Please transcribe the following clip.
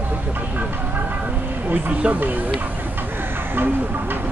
On dit ça, mais.